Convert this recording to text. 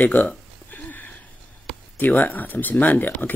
这个 dy 啊，咱们先慢点，OK。